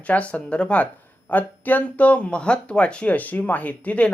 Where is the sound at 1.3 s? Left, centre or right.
Left.